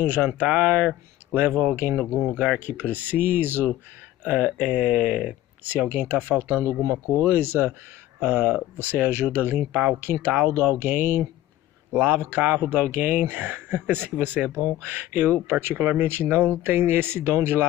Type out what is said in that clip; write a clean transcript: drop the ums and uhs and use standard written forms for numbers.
Um jantar, levo alguém em algum lugar que preciso, se alguém está faltando alguma coisa, você ajuda a limpar o quintal de alguém, lava o carro de alguém, se você é bom. Eu particularmente não tenho esse dom de lavar.